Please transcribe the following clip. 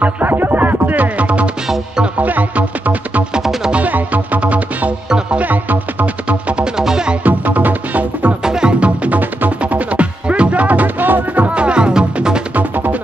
Just like elastic. In effect. In effect. In effect. In effect. In effect. Big time to call in the house.